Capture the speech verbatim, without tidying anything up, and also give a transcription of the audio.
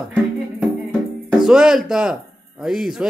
Suelta. Ahí, suelta.